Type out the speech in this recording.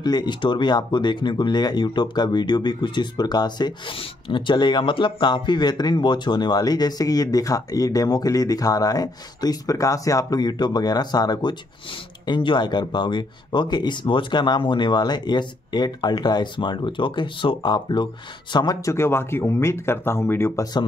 Play store भी आपको देखने को मिलेगा, यूट्यूब का वीडियो भी कुछ इस प्रकार से चलेगा। मतलब काफ़ी बेहतरीन वॉच होने वाली, जैसे कि ये डेमो के लिए दिखा रहा है, तो इस प्रकार से आप लोग यूट्यूब वगैरह सारा कुछ एंजॉय कर पाओगे। ओके, इस वॉच का नाम होने वाला है S8 ultra smart watch. Okay, so आप लोग समझ चुके हो। बाकी उम्मीद करता हूँ वीडियो पसंद।